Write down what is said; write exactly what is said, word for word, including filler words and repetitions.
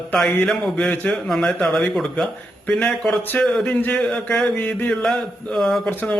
തൈലം ഉപയോഗിച്ച് നന്നായി തടവി കൊടുക്കുക. പിന്നെ കുറച്ച് ഒരു ഇഞ്ച് ഒക്കെ വീതിയുള്ള കുറച്ച്.